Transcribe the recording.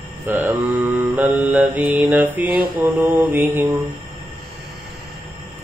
فأما الذين في قلوبهم.